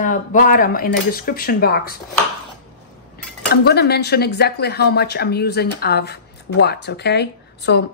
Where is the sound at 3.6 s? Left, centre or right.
Left.